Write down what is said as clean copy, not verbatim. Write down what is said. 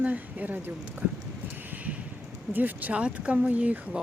І Радіобука. Дівчатка мої, хлопці.